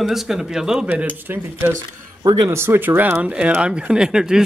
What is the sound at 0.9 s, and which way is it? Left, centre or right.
Speech, right.